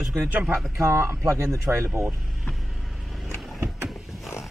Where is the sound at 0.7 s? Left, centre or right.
Right.